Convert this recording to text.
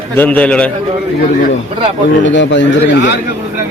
ഇതെന്തല്ലേ? 15.5 മണിക്ക്.